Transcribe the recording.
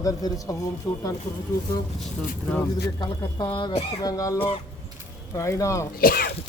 Mother Teresa home చూడటానికి కృప చూపు. ఈరోజు ఇది కలకత్తా, వెస్ట్ బెంగాల్లో ఆయన.